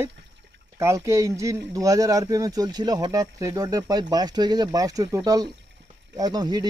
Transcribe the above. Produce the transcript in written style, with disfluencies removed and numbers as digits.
কালকে engine 2000 RPM চলছিল, হঠাৎ রেড ওয়াটারের পাইপ বাস্ট হয়ে গেছে। বাস্ট হয়ে টোটাল একদম হিট।